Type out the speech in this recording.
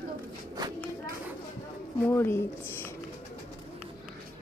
মরিচ।